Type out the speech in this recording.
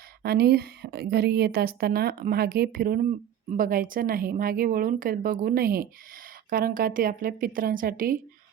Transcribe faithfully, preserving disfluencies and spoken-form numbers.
आणि घरी येत असताना मागे फिरून बघायचं नाही, मागे वळून क बघू नये, कारण का ते आपल्या पितरांसाठी.